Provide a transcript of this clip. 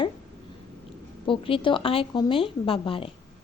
প্রকৃত আয় কমে বা বাড়ে।